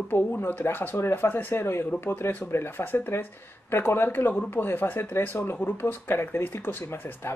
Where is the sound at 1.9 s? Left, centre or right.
Left.